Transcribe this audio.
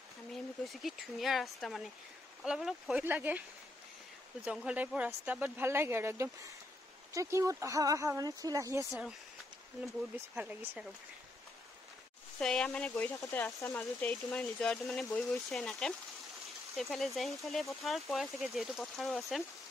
আমি গৈছোঁ, কি ধুনীয়া ৰাস্তা, মানে অলপ অলপ ভয় লাগে, জংঘল টাইপৰ ৰাস্তা, বাট ভাল লাগে আৰু একদম ট্ৰেকিঙত অহা অহা মানে ফিল আহি আছে আৰু মানে বহুত বেছি ভাল লাগিছে আৰু। চ' এয়া মানে গৈ থাকোঁতে ৰাস্তাৰ মাজতে এইটো মানে নিজৰাটো মানে বৈ গৈছে এনেকৈ, সেইফালে যায়, সেইফালে পথাৰত পৰে চাগে, যিহেতু পথাৰো আছে।